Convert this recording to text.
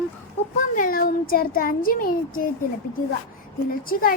ഉപ്പും വെള്ളവും ചേർത്ത് 5 മിനിറ്റ് തിളപ്പിക്കുക. തിളച്ചു.